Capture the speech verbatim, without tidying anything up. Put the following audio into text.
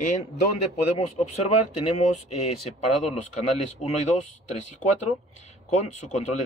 En donde podemos observar tenemos eh, separados los canales uno y dos, tres y cuatro con su control de